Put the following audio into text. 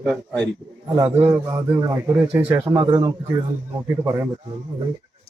ആയിരിക്കും. അല്ല, അത് മണിക്കൂർ വെച്ചതിന് ശേഷം മാത്രമേ നമുക്ക് ചെയ്ത് നോക്കിയിട്ട് പറയാൻ പറ്റുള്ളൂ. അത്.